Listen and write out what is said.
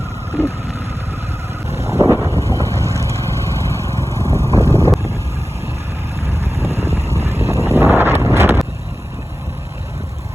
(no speech)